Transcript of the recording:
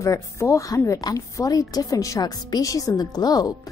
Over 440 different shark species in the globe.